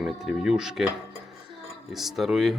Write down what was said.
Юшки із старої.